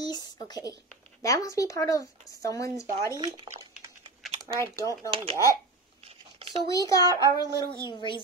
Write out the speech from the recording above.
Okay, that must be part of someone's body. I don't know yet. So we got our little eraser.